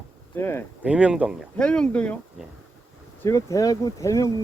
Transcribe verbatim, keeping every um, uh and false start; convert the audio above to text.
예. 대명동이요. 대명동이요? 예. 제가 대구 대명.